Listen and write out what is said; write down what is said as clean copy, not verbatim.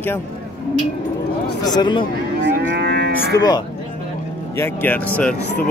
Ekan. Qisirmi? Suti bor. Yakka qisir, suti.